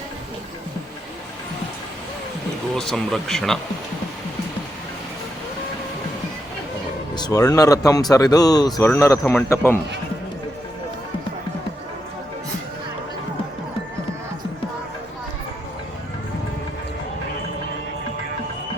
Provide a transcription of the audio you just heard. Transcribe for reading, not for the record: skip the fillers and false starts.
ಗೋ ಸಂರಕ್ಷಣಾ. ಸ್ವರ್ಣರಥಂ ಸರ್, ಇದು ಸ್ವರ್ಣರಥ ಮಂಟಪಂ.